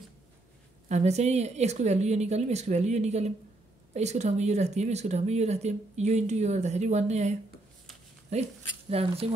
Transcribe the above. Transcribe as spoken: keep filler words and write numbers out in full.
हामीले चाहिँ यसको भ्यालु यो निकाल्यौँ, यसको भ्यालु यो निकाल्यौँ, यसको ठाउँमा यो राखिदियौँ, यसको ठाउँमा यो राखिदियौँ, यो इन्टु यो गर्दाखेरि वान नै आयो है। र हामीले चाहिँ।